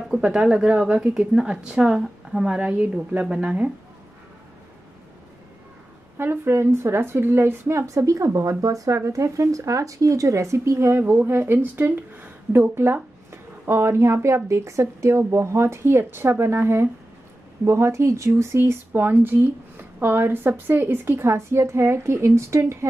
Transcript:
आपको पता लग रहा होगा कि कितना अच्छा हमारा ये ढोकला बना है। Hello friends, Swara's foodie lives में आप सभी का बहुत बहुत स्वागत है। फ्रेंड्स, आज की ये जो रेसिपी है वो है इंस्टेंट ढोकला और यहाँ पे आप देख सकते हो बहुत ही अच्छा बना है, बहुत ही जूसी, स्पॉन्जी और सबसे इसकी खासियत है कि इंस्टेंट है।